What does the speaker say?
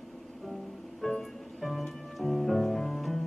(no speech)